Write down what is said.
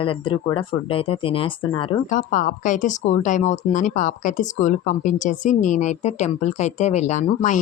పిల్లలిద్దరూ కూడా ఫుడ్ అయితే తినేస్తున్నారు. ఇంకా పాపకైతే స్కూల్ టైం అవుతుందని పాపకైతే స్కూల్కి పంపించేసి నేనైతే టెంపుల్కి అయితే వెళ్ళాను. మా